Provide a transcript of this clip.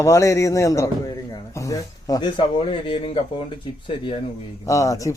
സവാള എരിയുന്ന യന്ത്രം. ആണ് ഇത്. സവോള എരിയാനും കപ്പ കൊണ്ട് ചിപ്സ് എരിയാനും ഉപയോഗിക്കും. ചിപ്സ്.